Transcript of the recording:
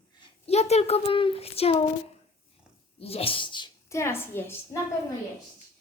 Ja tylko bym chciał jeść. Teraz jeść. Na pewno jeść.